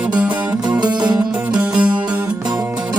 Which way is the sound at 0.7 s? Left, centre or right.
Right.